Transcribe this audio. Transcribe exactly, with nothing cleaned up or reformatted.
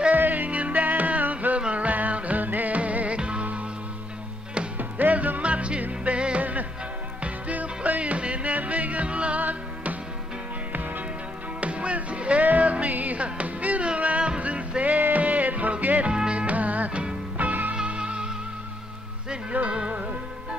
Hanging down from around her neck. There's a marching band still playing in that vacant lot, where she held me in her arms and said, forget me not, Senor.